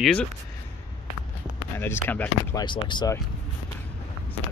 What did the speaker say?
Use it, and they just come back into place like so. So.